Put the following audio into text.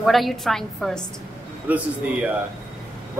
What are you trying first? This is the